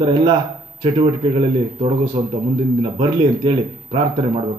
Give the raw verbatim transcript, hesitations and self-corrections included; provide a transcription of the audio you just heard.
ಎಲ್ಲ ಚಟುವಟಿಕೆಗಳಲ್ಲಿ ತೊಡಗಿಸುವಂಥ ಮುಂದಿನ ದಿನ ಬರಲಿ ಅಂತೇಳಿ ಪ್ರಾರ್ಥನೆ ಮಾಡಬೇಕು.